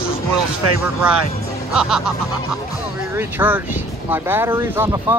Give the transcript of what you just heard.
This is Will's favorite ride. We recharged my batteries on the phone.